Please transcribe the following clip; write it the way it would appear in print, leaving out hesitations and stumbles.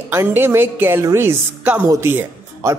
अंडे में कैलोरीज कम होती है और